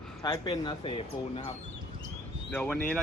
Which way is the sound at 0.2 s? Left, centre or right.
Centre.